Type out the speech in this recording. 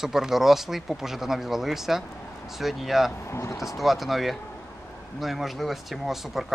Супердорослий, пуп уже давно відвалився. Сьогодні я буду тестувати нові можливості мого.